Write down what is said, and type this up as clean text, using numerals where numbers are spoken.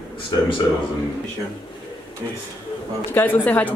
Stem cells and... Yes. Do you guys want to say hi to